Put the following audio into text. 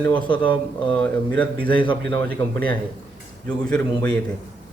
वास्तू आता मिरत डिझाईन्स आपली नावाची कंपनी आहे जोगेश्वरी मुंबई येथे.